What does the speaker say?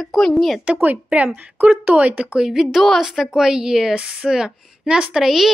Такой, нет, такой прям крутой такой видос, такой с настроением.